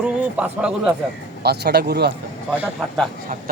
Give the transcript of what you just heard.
গরু 5-6টা গরু আছে। 5-6টা গরু আছে। 6টা 7টা। 7টা।